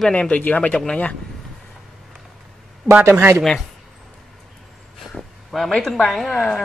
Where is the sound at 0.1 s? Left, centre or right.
Left.